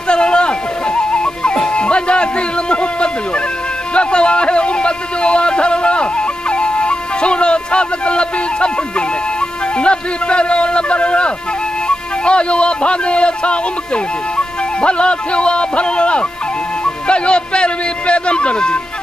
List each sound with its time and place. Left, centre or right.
0.1 s music: left
3.9 s a sound: left
9.8 s speech: left